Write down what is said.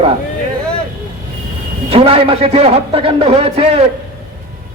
জুলাই মাসে যে হত্যাকাণ্ড হয়েছে।